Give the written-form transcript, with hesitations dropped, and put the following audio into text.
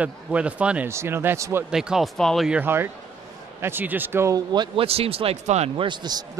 where the fun is. You know, that's what they call follow your heart. That's you just go, what seems like fun? Where's the